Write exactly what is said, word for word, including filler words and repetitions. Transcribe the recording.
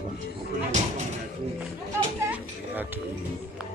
Yake.